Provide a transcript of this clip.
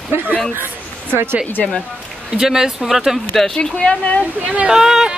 Więc Słuchajcie, idziemy. Idziemy z powrotem w deszcz. Dziękujemy. Dziękujemy.